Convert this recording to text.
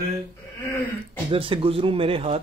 इधर से गुजरूं मेरे हाथ।